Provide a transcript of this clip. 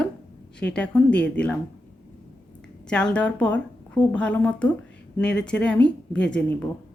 সেটা এখন দিয়ে দিলাম। চাল দেওয়ার পর খুব ভালো মতো নেড়ে চেড়ে আমি ভেজে নিব।